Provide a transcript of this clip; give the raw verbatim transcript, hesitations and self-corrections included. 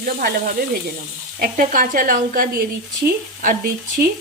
ভালোভাবে ভেজে নেব। একটা কাঁচা লঙ্কা দিয়ে দিচ্ছি আর দিচ্ছি।